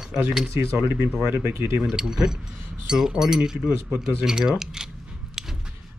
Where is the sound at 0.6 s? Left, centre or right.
Right.